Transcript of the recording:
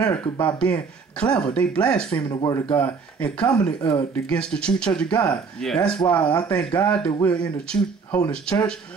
America by being clever. They blaspheming the word of God and coming against the true church of God. Yeah. That's why I thank God that we're in the true holiness church.